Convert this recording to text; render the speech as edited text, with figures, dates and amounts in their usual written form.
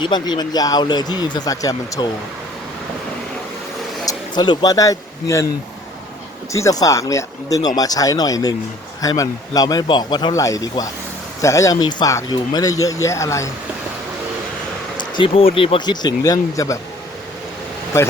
บางทีมันยาวเลยที่อินสตาแกรมมันโชว์ สรุปว่าได้เงิน ที่จะฝากเนี่ย ดึงออกมาใช้หน่อยหนึ่งให้มันเราไม่บอกว่าเท่าไหร่ดีกว่า แต่ก็ยังมีฝากอยู่ไม่ได้เยอะแยะอะไร ที่พูดนี่เพราะคิดถึงเรื่องจะแบบ ไป